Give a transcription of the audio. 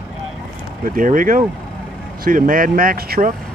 But there we go. See the Mad Max truck?